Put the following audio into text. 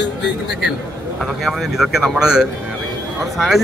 ഉപയോഗിക്കുന്നൊക്കെയല്ലേ? അതൊക്കെ ഞാൻ പറഞ്ഞില്ലേ, ഇതൊക്കെ നമ്മൾ സാഹചര്യം.